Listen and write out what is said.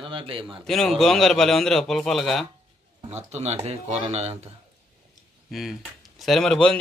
తిను గోంగూర భలే ఉందిరా పుల్ల పుల్లగా. మొత్తం దాంట్లో కూర ఉన్నదంతా. సరే మరి భోజనం.